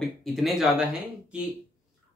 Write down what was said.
इतने ज़्यादा हैं कि।